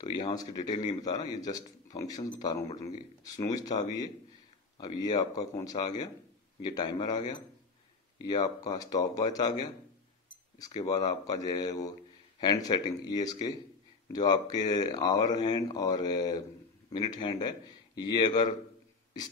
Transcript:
तो यहाँ उसकी डिटेल नहीं बता रहा, ये जस्ट फंक्शन बता रहा हूँ बटन की। स्नूज था अभी ये, अब ये आपका कौन सा आ गया, ये टाइमर आ गया, ये आपका स्टॉप वॉच आ गया। इसके बाद आपका जो है वो हैंड सेटिंग, ये इसके जो आपके our hand और मिनट हैंड है, ये अगर इस